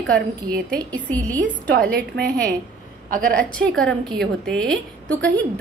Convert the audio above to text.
कर्म किए थे इसीलिए इस टॉयलेट में है। अगर अच्छे कर्म किए होते तो कहीं।